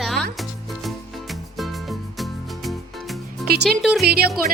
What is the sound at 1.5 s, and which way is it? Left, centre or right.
Music, centre.